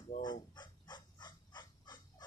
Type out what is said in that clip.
No.